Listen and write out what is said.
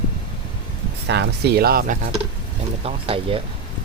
3-4 รอบนะครับ ยังไม่ต้องใส่เยอะ